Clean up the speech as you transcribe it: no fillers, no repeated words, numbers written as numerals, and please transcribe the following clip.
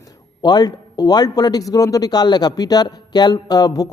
World politics গ্রন্থটি কার লেখা? Peter ক্যাল।